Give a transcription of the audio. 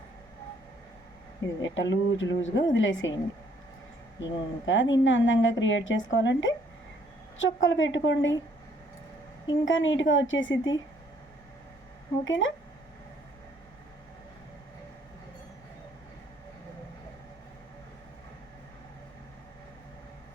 ఇది ఇట్లా లూజ్ లూజ్గా వదిలేసేయండి. ఇంకా దీన్ని అందంగా క్రియేట్ చేసుకోవాలంటే చుక్కలు పెట్టుకోండి, ఇంకా నీట్గా వచ్చేసిద్ది. ఓకేనా?